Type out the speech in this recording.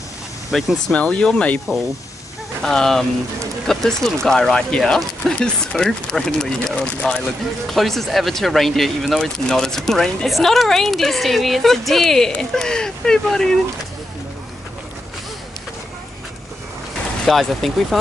They can smell your maple. Got this little guy right here. He's so friendly here on the island. Closest ever to a reindeer, even though it's not a reindeer. It's not a reindeer, Stevie, it's a deer. Hey, buddy. Guys, I think we found